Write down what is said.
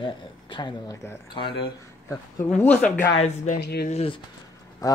Kind of like that. Kinda. What's up, guys? Ben here. This is.